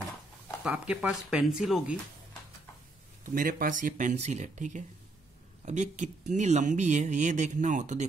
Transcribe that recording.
तो आपके पास पेंसिल होगी, तो मेरे पास ये पेंसिल है, ठीक है। अब ये कितनी लंबी है ये देखना हो तो देखो।